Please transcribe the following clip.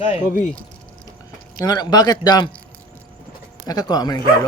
Kobe. Bakit dam? Nakakuha man ang galo.